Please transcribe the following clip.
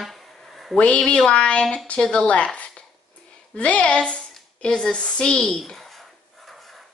Wavy line to the left. This is a seed.